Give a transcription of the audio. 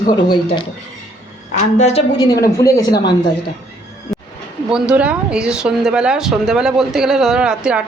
করবো এইটাকে। আন্দাজটা বুঝিনি, মানে ভুলে গেছিলাম আন্দাজটা। বন্ধুরা, এই যে সন্ধেবেলা, সন্ধেবেলা বলতে গেলে ধরো রাত্রি 8।